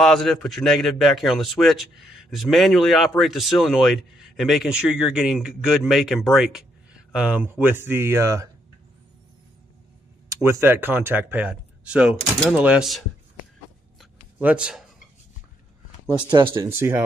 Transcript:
Positive, put your negative back here on the switch. Just manually operate the solenoid and making sure you're getting good make and break with that contact pad. So nonetheless, let's test it and see how.